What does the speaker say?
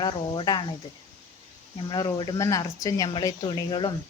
റോഡാണിത്. നമ്മളെ റോഡുമ്മ നിറച്ചും നമ്മൾ തുണികളും.